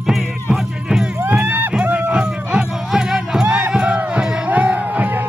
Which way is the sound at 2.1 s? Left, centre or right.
Centre.